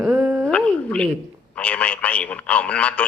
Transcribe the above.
เอ้ย เลข มาเฮ็ดมาเฮ็ดมาอีกมันเอ้ามันมาตัว